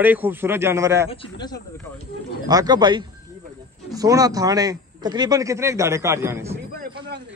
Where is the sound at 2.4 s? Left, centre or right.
Centre.